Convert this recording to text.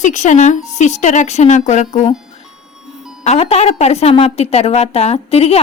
శిక్షణ, శిష్టరక్షణ కొరకు అవతార పరిసమాప్తి తర్వాత తిరిగి.